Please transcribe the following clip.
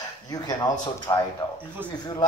You can also try it out. If you